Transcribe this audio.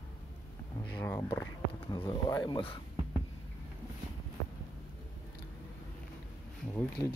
Жабр, так называемых. Выглядит.